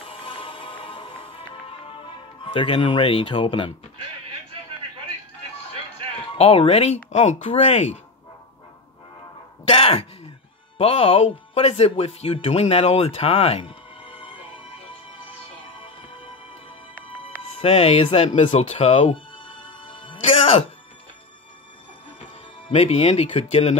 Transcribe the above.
They're getting ready to open them. Already? Oh, great! Ah! Bo, what is it with you doing that all the time? Say, is that mistletoe? Gah! Maybe Andy could get another.